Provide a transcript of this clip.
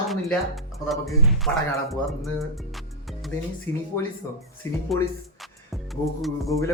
ഒന്നുമില്ല. അപ്പോൾ നമുക്ക് പടം കാണാൻ പോവാം. ഇന്ന് എന്തേനി സിനിപോളിസോ സിനിപോളിസ് ഗോകുല.